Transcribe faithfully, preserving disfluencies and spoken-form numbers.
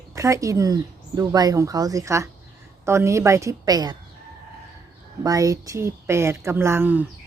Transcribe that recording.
พระอินทร์ดูใบของเขาสิคะ ตอนนี้ใบที่แปด ใบที่แปดกำลัง